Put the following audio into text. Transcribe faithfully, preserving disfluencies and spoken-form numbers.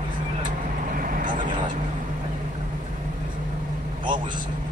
방금 일어나신 거예요? 뭐 하고 계셨어요?